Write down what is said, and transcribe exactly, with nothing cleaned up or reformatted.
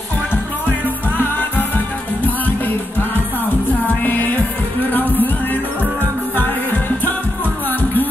ฝนโปรยลงมาก็รักกันทางอีกตาเศร้าใจ เราเคยร่วมไปทำบุญวัน